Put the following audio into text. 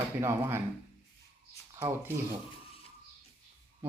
พี่น้องว่าหัน เข้าที่6